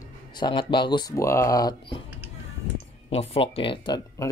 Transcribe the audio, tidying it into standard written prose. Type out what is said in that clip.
Sangat bagus buat ngevlog ya. Nanti.